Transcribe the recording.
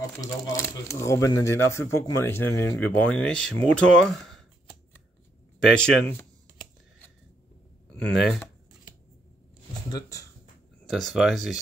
Apfel, saurer Apfel. Robin nennt den Apfel-Pokémon, ich nenne ihn, wir brauchen ihn nicht. Motor. Bärchen. Ne. Was ist denn das? Das weiß ich.